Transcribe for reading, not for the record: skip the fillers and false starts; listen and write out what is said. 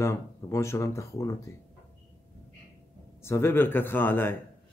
ריבונו של עולם תחון אותי. צווה ברכתך עליי.